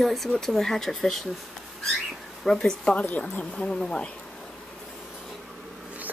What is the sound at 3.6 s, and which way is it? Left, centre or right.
Speech, centre.